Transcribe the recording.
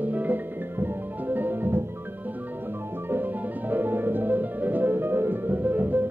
(no speech)